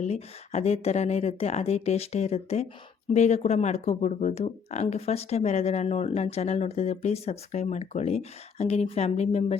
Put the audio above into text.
ಅದೇ ಥರನೇ ಇರುತ್ತೆ, ಅದೇ ಟೇಸ್ಟೇ ಇರುತ್ತೆ. ಬೇಗ ಕೂಡ ಮಾಡ್ಕೊಬಿಡ್ಬೋದು. ಹಂಗೆ ಫಸ್ಟ್ ಟೈಮ್ ಯಾರಾದರೂ ನನ್ನ ಚಾನಲ್ ನೋಡ್ತಿದ್ರೆ ಪ್ಲೀಸ್ ಸಬ್ಸ್ಕ್ರೈಬ್ ಮಾಡ್ಕೊಳ್ಳಿ. ಹಾಗೆ ನಿಮ್ಮ ಫ್ಯಾಮ್ಲಿ ಮೆಂಬರ್ಸ್.